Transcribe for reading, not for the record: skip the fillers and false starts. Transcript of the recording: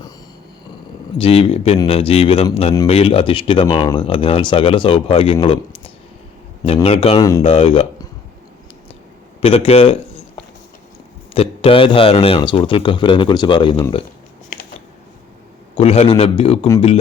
ജീവിതം നന്മയിൽ അധിഷ്ഠിതമാണ്, അതിനാൽ സകല സൗഭാഗ്യങ്ങളും ഞങ്ങൾക്കാണ് ഉണ്ടാവുക. അപ്പം ഇതൊക്കെ തെറ്റായ ധാരണയാണ്. സൂറത്തുൽ കഹ്ഫിൽ അതിനെക്കുറിച്ച് പറയുന്നുണ്ട്. കുൽ ഹൽ നുനബ്ബിഉക്കും ബിൽ